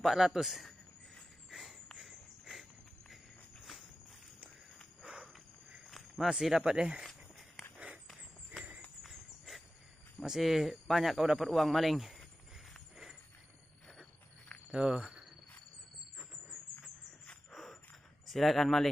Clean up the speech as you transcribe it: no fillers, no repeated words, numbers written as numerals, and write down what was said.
400. Masih dapat deh. Masih banyak kau dapat uang maling. Tuh. Silakan maling.